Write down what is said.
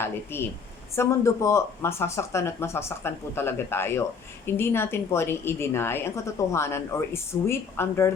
Reality. Sa mundo po, masasaktan at masasaktan po talaga tayo. Hindi natin pwedeng i-deny ang katotohanan or i-sweep under